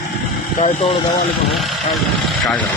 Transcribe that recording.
काय तोडगा वाले भाऊ, काय झालं? काय झालं?